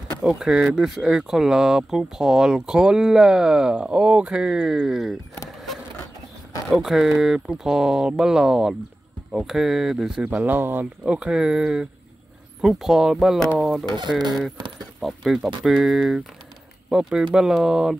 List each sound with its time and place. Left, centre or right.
0.2 s speech: centre
6.7 s speech: centre
10.3 s speech: right
11.1 s speech: centre
15.0 s speech: centre